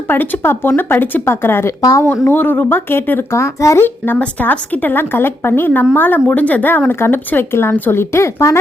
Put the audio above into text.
படிச்சு பாப்போம்னு படிச்சு பாக்குறாரு. பாவம் 100 ரூபாய் கேட்டு இருக்கான். சரி, நம்ம ஸ்டாஃப்ஸ் கிட்ட எல்லாம் கலெக்ட் பண்ணி நம்மால முடிஞ்சதை அவனுக்கு அனுப்பிச்சு வைக்கலாம்னு சொல்லிட்டு பண.